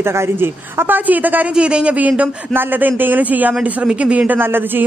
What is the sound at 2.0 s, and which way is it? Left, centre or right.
Speech, right.